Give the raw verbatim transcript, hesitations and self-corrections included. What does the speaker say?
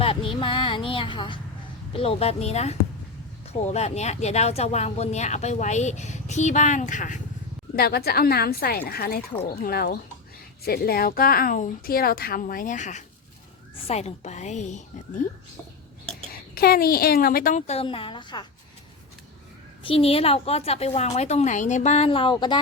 แบบนี้มาเนี่ยค่ะ เป็นโหลแบบนี้นะ โถแบบเนี้ย เดี๋ยวเราจะวางบนเนี้ยเอาไปไว้ที่บ้านค่ะ เราก็จะเอาน้ำใส่นะคะ ในโถของเรา เสร็จแล้วก็เอาที่เราทำไว้เนี่ยค่ะ ใส่ลงไปแบบนี้ แค่นี้เองเราไม่ต้องเติมน้ำแล้วค่ะ ทีนี้เราก็จะไปวางไว้ตรงไหนในบ้านเราก็ได้